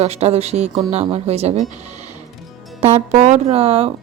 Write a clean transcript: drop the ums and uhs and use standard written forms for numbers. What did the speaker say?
অষ্টাদশী কন্যা আমার হয়ে যাবে। তারপর।